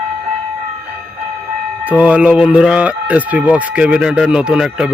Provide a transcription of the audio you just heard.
তো হ্যালো বন্ধুরা, SP box ক্যাবিনেটের নতুন একটা।